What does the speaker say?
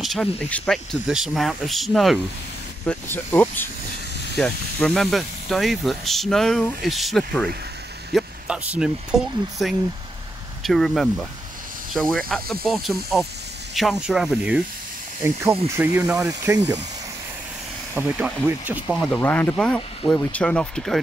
Just hadn't expected this amount of snow, but oops, yeah, remember, Dave, that snow is slippery. Yep, that's an important thing to remember. So we're at the bottom of Charter Avenue in Coventry, United Kingdom, and we're just by the roundabout where we turn off to go.